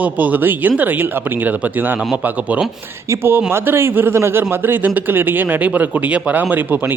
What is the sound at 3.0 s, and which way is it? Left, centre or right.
A man's voice, right.